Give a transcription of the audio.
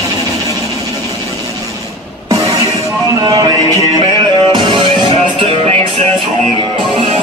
Make it better, faster, makes us stronger.